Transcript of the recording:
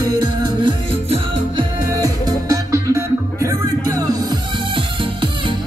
Here we go.